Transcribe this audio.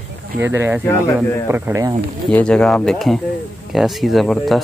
ये दरिया सिंध के ऊपर खड़े हैं हम। ये जगह आप देखें कैसी ज़बरदस्त।